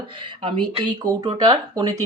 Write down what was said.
আমি এই কৌটোটার 2.75।